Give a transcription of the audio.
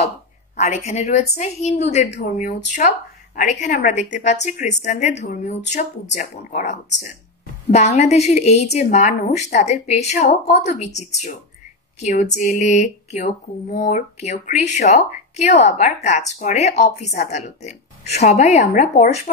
আর এখানে রয়েছে হিন্দুদের ধর্মীয় উৎসব, আর এখানে আমরা দেখতে পাচ্ছি খ্রিস্টানদের ধর্মীয় উৎসব উদযাপন করা হচ্ছে। বাংলাদেশের এই যে মানুষ, তাদের পেশাও কত বিচিত্র। কেউ জেলে, কেউ কুমোর, কেউ কৃষক, কেউ আবার কাজ করে অফিস আদালতে। সবাই আমরা পরস্পর।